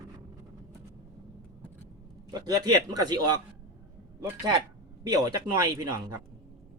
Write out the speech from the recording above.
มะเขือเทศมันก็สิออก รสชาติเปรี้ยวจักหน่อยพี่น้องครับ